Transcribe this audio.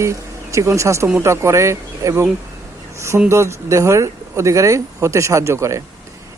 চিকন স্বাস্থ্য মোটা করে এবং সুন্দর দেহের অধিকারী হতে সাহায্য করে।